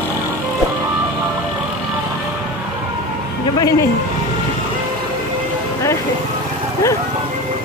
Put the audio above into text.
Coba ini.